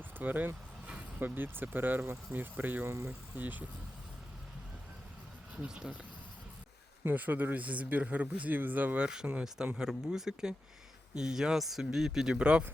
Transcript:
В тварин обід — це перерва між прийомами їжі. Ось так. Ну що, друзі, збір гарбузів завершено. Ось там гарбузики. І я собі підібрав.